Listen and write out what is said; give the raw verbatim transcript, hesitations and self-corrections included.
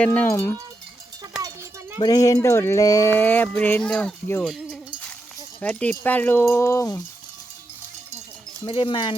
ขนม บ่ได้เห็นโดดแล้วบ่ได้เห็นโดดหยุด สวัสดีป้าลุง ไม่ได้มา